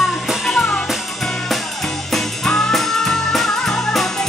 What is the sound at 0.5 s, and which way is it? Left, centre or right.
Music, centre.